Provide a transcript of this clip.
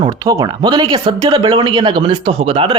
ನೋಡ್ತಾ ಹೋಗೋಣ. ಮೊದಲಿಗೆ ಸದ್ಯದ ಬೆಳವಣಿಗೆಯನ್ನ ಗಮನಿಸ್ತಾ ಹೋಗೋದಾದ್ರೆ,